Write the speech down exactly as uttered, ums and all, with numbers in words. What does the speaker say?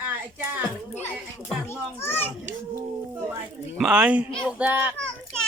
Mai.